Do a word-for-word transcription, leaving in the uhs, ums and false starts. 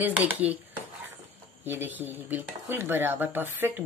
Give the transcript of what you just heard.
देखिए, ये देखिए, ये बिल्कुल बराबर परफेक्ट।